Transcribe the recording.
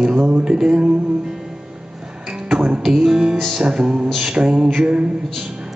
Loaded in 27 strangers.